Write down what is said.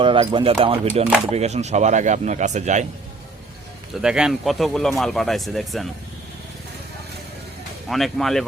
করে রাখবেন যাতে আমার ভিডিওর নোটিফিকেশন সবার আগে আপনার কাছে যায়। তো দেখেন কতগুলো মাল পাঠাইছে, দেখছেন অনেক মালই।